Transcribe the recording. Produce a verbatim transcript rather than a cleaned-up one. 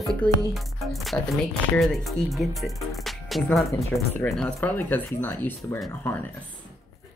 Specifically, so I have to make sure that he gets it. He's not interested right now. It's probably because he's not used to wearing a harness.